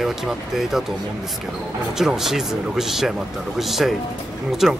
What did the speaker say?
は決まっていたと思うんですけど、もちろんシーズン60試合もあったら60試合もちろん。